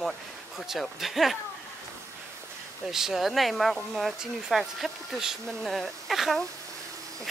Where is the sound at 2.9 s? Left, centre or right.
Centre.